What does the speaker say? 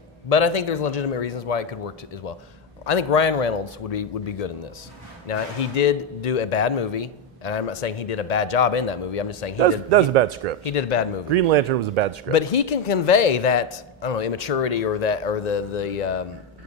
But I think there's legitimate reasons why it could work as well. I think Ryan Reynolds would be good in this. Now, he did do a bad movie, and I'm not saying he did a bad job in that movie. I'm just saying that was a bad script. He did a bad movie. Green Lantern was a bad script. But he can convey that, I don't know, immaturity or the.